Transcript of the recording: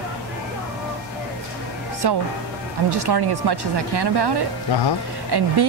So I'm just learning as much as I can about it. And